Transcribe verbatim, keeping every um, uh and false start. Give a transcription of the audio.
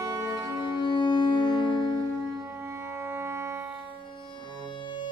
(no speech)